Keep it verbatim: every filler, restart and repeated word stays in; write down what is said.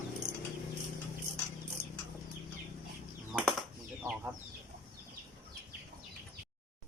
มาหมุนกันออกครับ